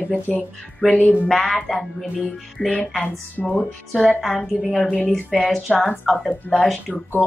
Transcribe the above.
Everything really matte and really plain and smooth, so that I'm giving a really fair chance of the blush to go